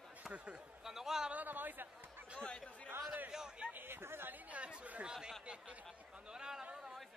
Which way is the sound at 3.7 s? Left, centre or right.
Right.